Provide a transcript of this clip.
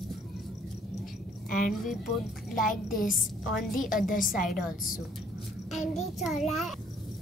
And we put like this on the other side also. And it's alright.